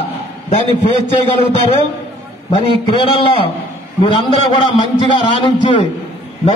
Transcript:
దాన్ని ఫేస్ చేయగలుగుతారు. మరి ఈ క్రీడల్లో మీరందరూ కూడా మంచిగా రాణించి.